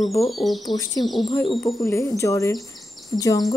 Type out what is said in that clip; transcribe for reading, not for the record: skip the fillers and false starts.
পূর্ব ও পশ্চিম উভয় উপকূলে জরের জঙ্গল।